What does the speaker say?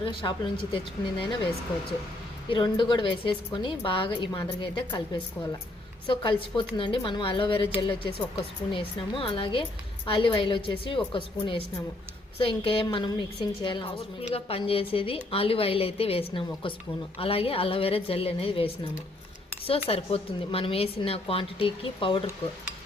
Shop నుంచి తెచ్చుకునేదైనా వేసుకోవచ్చు. ఈ రెండు కూడా వేసేసుకొని బాగా ఈ మాదిరిగా అయితే కలిపేసుకోవాలి. సో కలిసిపోతుందండి. మనం aloe vera gel వచ్చేసి ఒక స్పూన్ వేసినాము, అలాగే ఆలివ్ ఆయిల్ వచ్చేసి ఒక స్పూన్ వేసినాము. సో ఇంకేం మనం మిక్సింగ్ చేయాలని అవసరం. పనిచేసేది ఆలివ్ ఆయిల్ అయితే వేసినాము ఒక స్పూను, అలాగే aloe vera gel అనేది వేసినాము. సో సరిపోతుంది మనం వేసిన క్వాంటిటీకి పౌడర్కు.